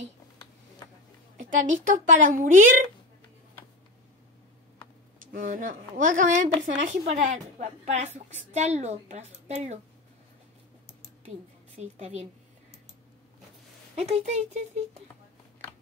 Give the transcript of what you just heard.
¿Están listos para morir? No, no. Voy a cambiar de personaje para asustarlo. Para asustarlo. Sí, está bien. Ahí está, ahí está, ahí está, ahí está.